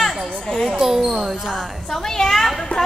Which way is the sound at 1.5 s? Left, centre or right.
Centre.